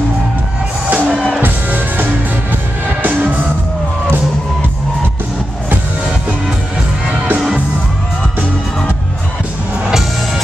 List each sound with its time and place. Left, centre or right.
0.9 s music: centre
1.4 s music: right
9.8 s music: centre